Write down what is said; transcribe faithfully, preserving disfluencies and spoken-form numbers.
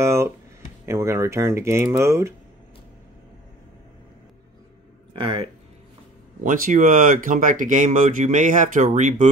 Out, and we're gonna return to game mode. All right. Once you uh, come back to game mode, you may have to reboot.